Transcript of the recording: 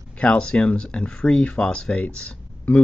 Calciums and free phosphates move.